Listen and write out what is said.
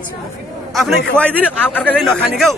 आफ्नै खुवाइदिने, अर्कैले नखाने क्या।